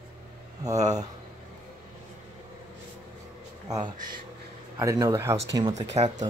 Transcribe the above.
I didn't know the house came with a cat though.